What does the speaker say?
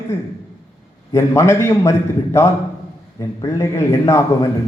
என் மனைவியும் மரித்து விட்டால் என் பிள்ளைகள் என்ன ஆகும் என்று.